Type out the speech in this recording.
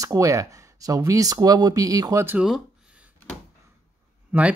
Square. So V square will be equal to 9.